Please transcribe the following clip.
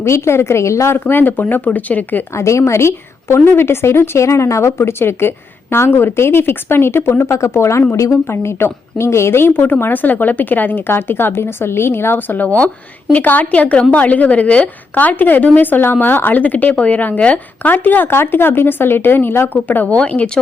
வீட்டில் இருக்கிற எல்லாருக்குமே அந்த பொண்ணை பிடிச்சிருக்கு. அதே மாதிரி பொண்ணு வீட்டு சைடும் சேரன் அண்ணாவை பிடிச்சிருக்கு. நாங்கள் ஒரு தேதி ஃபிக்ஸ் பண்ணிட்டு பொண்ணு பார்க்க போகலான்னு முடிவும் பண்ணிட்டோம். நீங்கள் எதையும் போட்டு மனசுல குழப்பிக்கிறாதீங்க கார்த்திகா அப்படின்னு சொல்லி நிலாவை சொல்லவும் இங்கே கார்த்திகாவுக்கு ரொம்ப அழுக வருது. கார்த்திகா எதுவுமே சொல்லாம அழுதுகிட்டே போயிடுறாங்க. கார்த்திகா கார்த்திகா அப்படின்னு சொல்லிட்டு நிலா கூப்பிடவும் இங்கே.